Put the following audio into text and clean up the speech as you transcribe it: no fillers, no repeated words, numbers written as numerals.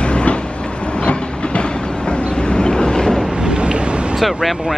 So, ramble,